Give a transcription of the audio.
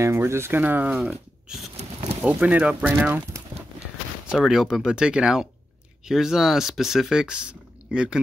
And we're just gonna open it up right now. It's already open, but take it out. Here's the specifics. It